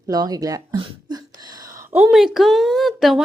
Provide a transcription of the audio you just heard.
ร้องอีกแล้ว Oh my god แต่ว่า